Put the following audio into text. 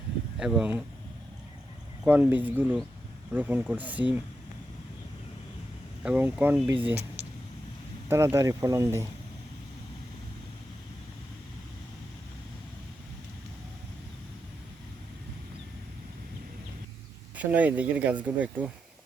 এবং কোন বীজগুলো রোপণ করছি এবং কোন বীজে তাড়াতাড়ি ফলন দেয়। আসলে এদিকের গাছগুলো একটু।